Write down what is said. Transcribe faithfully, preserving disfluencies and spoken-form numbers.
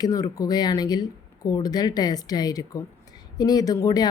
നുറുക്കുകയാണെങ്കിൽ കൂടുതൽ ടേസ്റ്റായിരിക്കും. ഇനി ഇതും കൂടി.